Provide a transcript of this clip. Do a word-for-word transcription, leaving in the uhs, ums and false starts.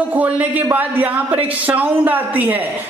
खोलने के बाद यहाँ पर एक साउंड आती है।